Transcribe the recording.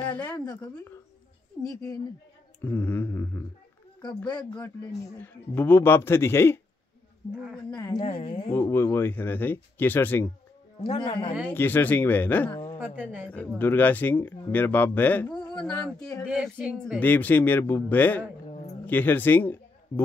बुबू बाप थे दिखाई वो है केसर सिंह, केसर सिंह भे ना, दुर्गा सिंह मेरे बाप भे, देव सिंह मेरे बुब भे, केसर सिंह।